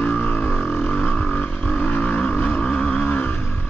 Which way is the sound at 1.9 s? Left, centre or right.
Left.